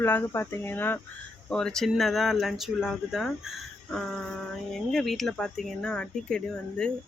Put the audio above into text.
Vlog பார்த்தீங்கன்னா ஒரு சின்னதாக லன்ச் விலாகு தான். எங்கள் வீட்டில் பார்த்தீங்கன்னா அடிக்கடி வந்து.